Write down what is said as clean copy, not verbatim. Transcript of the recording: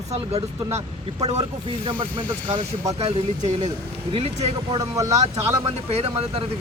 సంవత్సరాలు గడుస్తున్నా ఇప్పటి వరకు fee reimbursement scholarship బకాయిలు రిలీజ్ చేయలేదు. రిలీజ్ చేయకపోవడం వల్ల చాలామంది పేద మధ్యతరగతి.